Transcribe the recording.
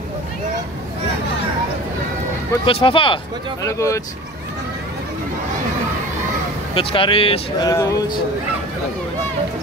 Coach Fafa. Halo Coach. Coach Karis, halo Coach.